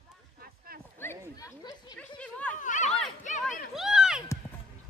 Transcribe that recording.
Christian, boy!